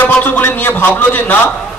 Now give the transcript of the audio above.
পত্রগুলি নিয়ে ভাবলো যে না,